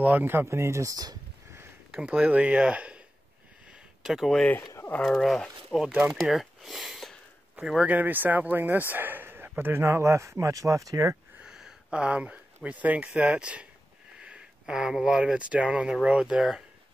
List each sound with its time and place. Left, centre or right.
0.0 s speech: right
0.5 s speech: right
1.9 s speech: centre
4.0 s speech: centre
5.0 s speech: centre
7.8 s speech: right
11.4 s a sound: centre
12.6 s speech: right; by 16.6 s centre